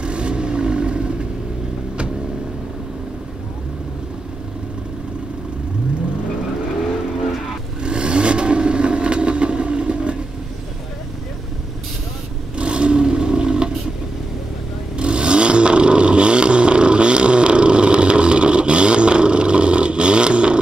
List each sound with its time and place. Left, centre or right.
0.0 s vehicle: right
7.8 s vehicle: right
12.5 s a sound: right
15.0 s vehicle: right